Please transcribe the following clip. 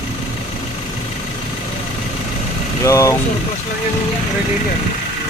Yung Surplus lang yung relay niya.